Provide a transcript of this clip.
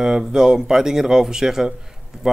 Wel een paar dingen erover zeggen.